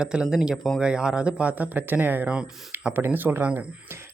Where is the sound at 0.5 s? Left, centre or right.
Centre.